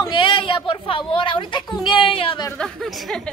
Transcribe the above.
Con ella, por favor, ahorita es con ella, ¿verdad?